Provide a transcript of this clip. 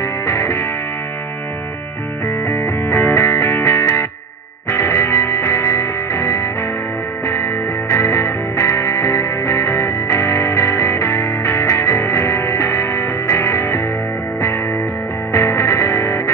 (no speech)